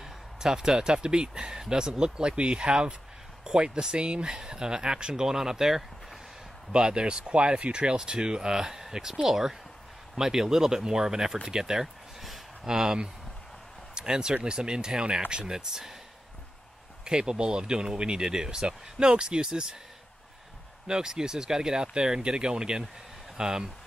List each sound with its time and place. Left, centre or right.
0.0 s speech: centre
6.7 s speech: right
17.0 s speech: centre
20.8 s speech: centre